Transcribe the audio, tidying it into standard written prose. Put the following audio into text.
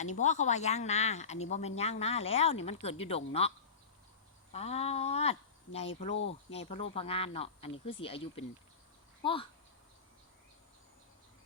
อันนี้บ่เขาว่ายางนา อันนี้บ่แม่นยางนาแล้ว นี่มันเกิดอยู่ดงเนาะ ป๊าด ใหญ่พะโล ใหญ่พะโลพะงานเนาะ อันนี้คือสิอายุเป็น โอ้